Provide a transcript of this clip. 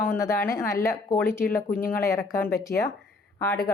വുന്നതാണ്. നല്ല ക്വാളിറ്റിയുള്ള കുഞ്ഞുങ്ങളെ ഇറക്കാൻ പറ്റിയ ആടുകൾ.